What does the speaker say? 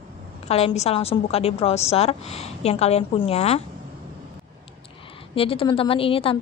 Kalian bisa langsung buka di browser yang kalian punya. Jadi teman-teman, ini